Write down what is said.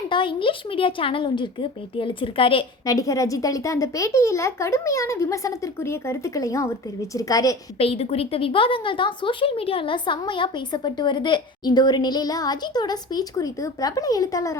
English media channel ஒன்றிற்கு பேட்டி அளிச்சிருக்காரு. நடிகர் அஜித் அளித்த அந்த பேட்டியில கடுமையான விமர்சனத்திற்குரிய கருத்துக்களையும் அவர் தெரிவிச்சிருக்காரு. இப்ப இது குறித்த விவாதங்கள் தான் சோசியல் மீடியால செம்மையா பேசப்பட்டு வருது. இந்த ஒரு நிலையில அஜித்தோட ஸ்பீச் குறித்து பிரபல எழுத்தாளர்.